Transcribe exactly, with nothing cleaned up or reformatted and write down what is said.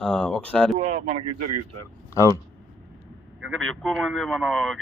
ఒకసారి. మనకి ఇది జరిగింది సార్. అవును. ఎందుకంటే ఎక్కువ మంది మనం.